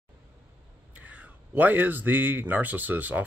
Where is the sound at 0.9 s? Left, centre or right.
Right.